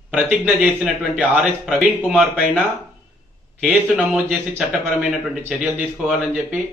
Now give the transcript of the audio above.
ప్రతిజ్ఞ చేసినటువంటి ఆర్ఎస్ ప్రవీణ్ కుమార్ పైన కేసు నమోదు చేసి చట్టపరమైనటువంటి చర్యలు తీసుకోవాలని చెప్పి.